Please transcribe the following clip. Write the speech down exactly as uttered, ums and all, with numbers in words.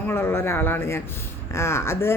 ഒരാളാണ് ഞാൻ. അത്.